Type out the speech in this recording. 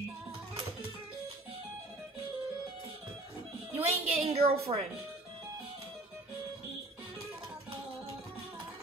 You ain't getting girlfriend.